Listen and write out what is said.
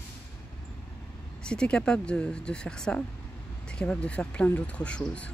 Si tu es capable de faire ça, tu es capable de faire plein d'autres choses.